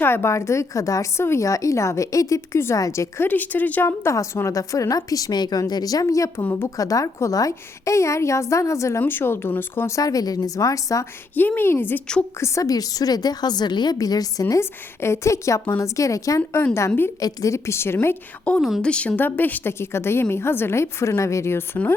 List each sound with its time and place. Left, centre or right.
0.0 s a woman's voice: left
3.2 s a woman's voice: left
9.9 s speech: left
11.3 s a woman's voice: left
12.4 s speech: left
14.6 s a woman's voice: left
18.5 s a woman's voice: centre; by 21.6 s left